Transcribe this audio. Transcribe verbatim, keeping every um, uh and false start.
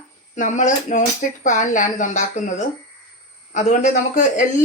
നമ്മൾ non stick പാനിലാണ് ഇത് ഉണ്ടാക്കുന്നത്. അതുകൊണ്ട് നമുക്ക് എല്ലാ